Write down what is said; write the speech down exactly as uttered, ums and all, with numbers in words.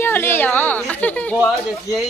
Li rồi.